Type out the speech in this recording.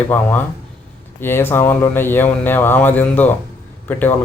ఏ సామాన్లు ఉన్నాయి ఏమున్నాయి ఆమె పెట్టేవాళ్ళు.